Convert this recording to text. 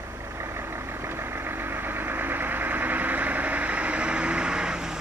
(no speech)